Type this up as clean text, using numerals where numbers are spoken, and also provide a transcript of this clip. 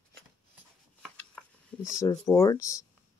Surfboards.